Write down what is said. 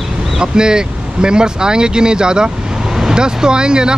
अपने मेंबर्स आएंगे कि नहीं ज़्यादा, 10 तो आएंगे ना।